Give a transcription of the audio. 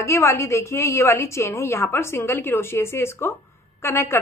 आगे वाली देखिए ये वाली चेन है, यहाँ पर सिंगल क्रोशिया से इसको कनेक्ट कर।